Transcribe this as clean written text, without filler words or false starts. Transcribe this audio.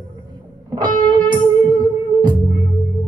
(no speech)